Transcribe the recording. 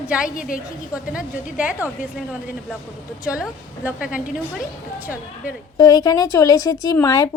যাই গিয়ে দেখি কি করতে না, যদি দেয় তো অবভিয়াসলি আমি তোমাদের জন্য ব্লগ করবো। তো চলো ব্লগটা কন্টিনিউ করি, তো চলো বেরোই। তো এখানে চলে এসেছি মায়ের।